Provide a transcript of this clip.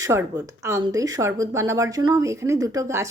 শরবত। আম দই শরবত বানাবার জন্য আমি এখানে দুটো গাছ।